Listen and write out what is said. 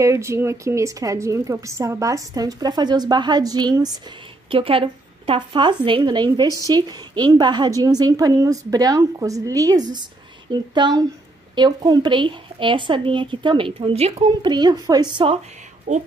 Verdinho aqui mescladinho, que eu precisava bastante pra fazer os barradinhos que eu quero tá fazendo, né? Investir em barradinhos, em paninhos brancos, lisos. Então, eu comprei essa linha aqui também. Então, de comprinha foi só o